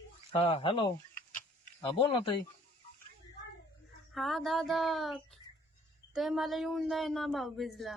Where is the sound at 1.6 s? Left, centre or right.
Centre.